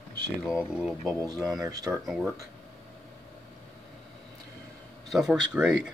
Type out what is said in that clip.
You see all the little bubbles down there starting to work. Stuff works great.